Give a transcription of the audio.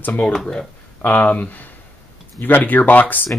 It's a motor grip. You've got a gearbox in